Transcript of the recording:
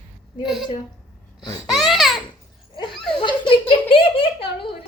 നീ വലിച്ചോ. അവള്.